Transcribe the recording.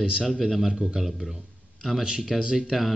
Salve da Marco Calabrò. Amaci Casa Italia.